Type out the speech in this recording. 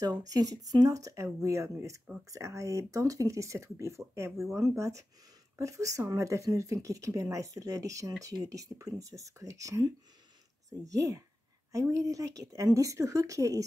So since it's not a real music box, I don't think this set will be for everyone, but for some, I definitely think it can be a nice little addition to your Disney Princess collection. So yeah, I really like it. And this little hook here is